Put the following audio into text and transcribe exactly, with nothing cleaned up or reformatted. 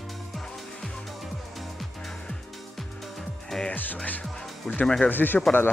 Eso es. Último ejercicio para la